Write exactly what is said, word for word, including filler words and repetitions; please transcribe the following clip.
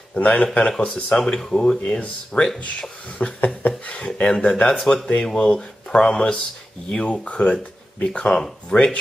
The Nine of Pentacles is somebody who is rich. And that's what they will promise you could become. Rich.